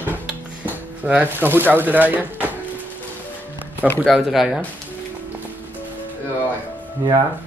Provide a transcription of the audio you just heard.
Hij kan goed auto rijden. Kan goed auto rijden, hè? Ja. Ja.